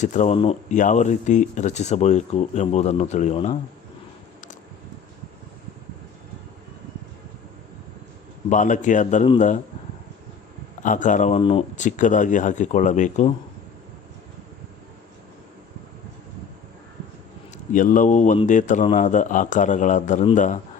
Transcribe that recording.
ಚಿತ್ರವನ್ನು ಯಾವ ರೀತಿ ರಚಿಸಬೇಕು ಎಂಬುದನ್ನು ತಿಳಿಯೋಣ. ಬಾಲಕಿಯಾದ್ದರಿಂದ ಆಕಾರವನ್ನು ಚಿಕ್ಕದಾಗಿ ಹಾಕಿಕೊಳ್ಳಬೇಕು. ಎಲ್ಲವೂ ಒಂದೇ ತೆರನಾದ ಆಕಾರಗಳಾದ್ದರಿಂದ.